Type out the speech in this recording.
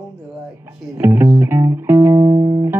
Only like kittens.